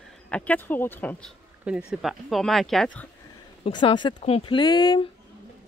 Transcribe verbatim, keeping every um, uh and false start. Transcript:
À quatre euros trente. Je connaissais pas. Format A quatre. Donc c'est un set complet.